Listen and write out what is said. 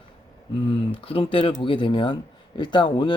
구름대를 보게 되면 일단 오늘